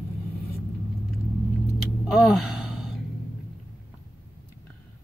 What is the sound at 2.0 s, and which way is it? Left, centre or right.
Gasp, centre.